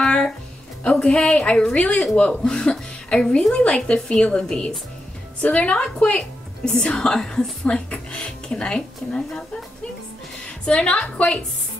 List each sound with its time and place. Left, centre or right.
0.0 s music: centre
0.8 s a woman's voice: centre
10.4 s a woman's voice: left